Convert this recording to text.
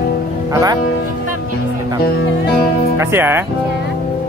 Apa? Hitam. Hitam. Kasih ya.